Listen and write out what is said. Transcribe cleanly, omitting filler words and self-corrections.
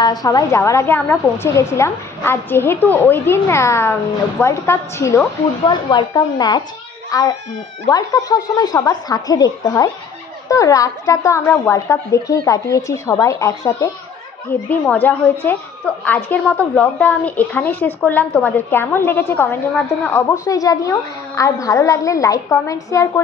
সবাই যাওয়ার আগে আমরা পৌঁছে গেছিলাম। আর যেহেতু ওই দিন ওয়ার্ল্ড কাপ ছিল, football world cup match, আর ওয়ার্ল্ড কাপ সবসময় সবার সাথে দেখতে হয়, তো রাতটা তো আমরা ওয়ার্ল্ড কাপ দেখেই কাটিয়েছি সবাই একসাথে, হেব্বি মজা হয়েছে। তো আজকের মতো ব্লগটা আমি এখানেই শেষ করলাম। তোমাদের কেমন লেগেছে কমেন্টের মাধ্যমে অবশ্যই জানিও, আর ভালো লাগলে like, comment, share করে।